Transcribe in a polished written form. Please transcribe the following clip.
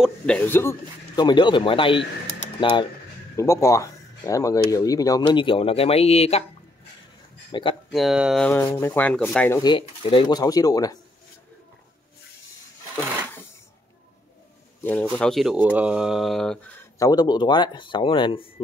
Để giữ cho mình đỡ phải mỏi tay là mình bóp cò. Đấy, mọi người hiểu ý mình không? Nó như kiểu là cái máy cắt, máy khoan cầm tay nó cũng thế. Thì đây có 6 chế độ này. Đây có 6 chế độ, 6 tốc độ gió đấy, 6 này.